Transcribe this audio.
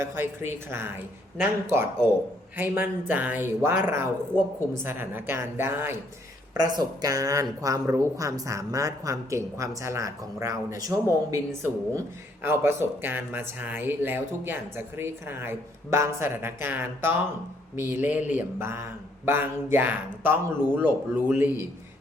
ค่อยๆคลี่คลาย นั่งกอดอกให้มั่นใจว่าเราควบคุมสถานการณ์ได้ ประสบการณ์ ความรู้ความสามารถความเก่งความฉลาดของเราเนี่ยชั่วโมงบินสูง เอาประสบการณ์มาใช้แล้วทุกอย่างจะคลี่คลาย บางสถานการณ์ต้องมีเล่ห์เหลี่ยมบ้าง บางอย่างต้องรู้หลบรู้หลีก